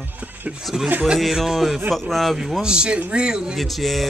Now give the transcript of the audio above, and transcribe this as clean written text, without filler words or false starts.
So just go ahead on and fuck around if you want. Shit real, nigga. Get your ass.